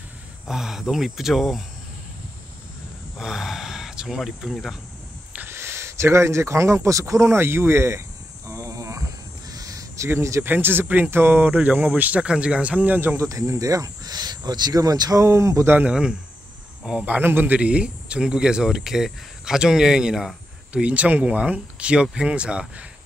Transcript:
아, 너무 이쁘죠? 와, 정말 이쁩니다. 제가 이제 관광버스 코로나 이후에 지금 이제 벤츠 스프린터를 영업을 시작한 지가 한 3년 정도 됐는데요. 지금은 처음보다는 많은 분들이 전국에서 이렇게 가족여행이나 또 인천공항 기업 행사,